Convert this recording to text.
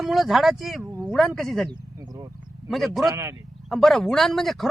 मुळे झाडाची उडान कशी झाली? ग्रोथ. म्हणजे growth- छान आली. बरं, उडान म्हणजे.